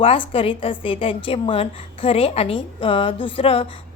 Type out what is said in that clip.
वास करीत असते. त्यांचे मन खरे आणि दुसरं.